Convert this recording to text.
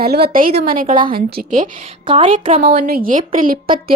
45 ಮನೆಗಳ ಹಂಚಿಕೆ ಕಾರ್ಯಕ್ರಮವನ್ನು ಏಪ್ರಿಲ್ 27.